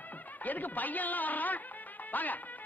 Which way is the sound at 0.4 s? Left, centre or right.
Left.